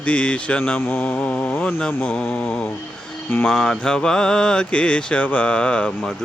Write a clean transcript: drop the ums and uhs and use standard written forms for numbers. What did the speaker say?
Namo Namo Madhava Keshava.